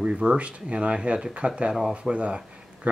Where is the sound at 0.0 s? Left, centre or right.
Right.